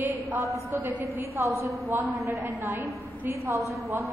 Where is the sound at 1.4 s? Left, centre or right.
Right.